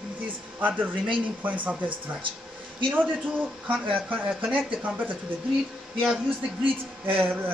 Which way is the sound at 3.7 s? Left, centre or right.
Centre.